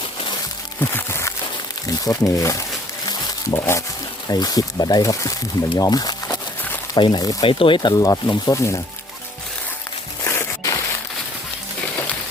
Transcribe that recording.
หนมสดนี่ บ่ออกไปคลิปบ่ได้ครับ บ่ยอม ไปไหนไปตวยตลอดหนมสดนี่นะ